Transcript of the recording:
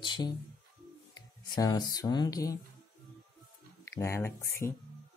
Samsung Galaxy.